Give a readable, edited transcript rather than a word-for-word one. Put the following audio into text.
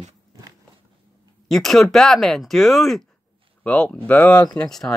You killed Batman, dude! Well, better luck next time.